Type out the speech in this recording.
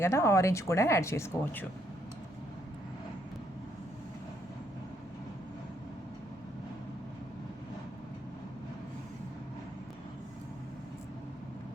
కదా, ఆరెంజ్ కూడా యాడ్ చేసుకోవచ్చు.